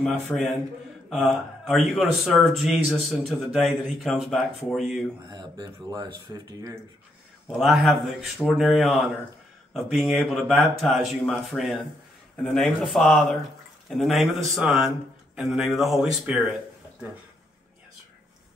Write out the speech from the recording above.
My friend, are you going to serve Jesus until the day that he comes back for you? I have been for the last 50 years. Well, I have the extraordinary honor of being able to baptize you, my friend, in the name of the Father, in the name of the Son, and in the name of the Holy Spirit. Like this. Yes, sir.